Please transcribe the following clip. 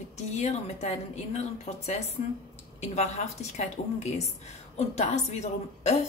Mit dir und mit deinen inneren Prozessen in Wahrhaftigkeit umgehst. Und das wiederum öffnet.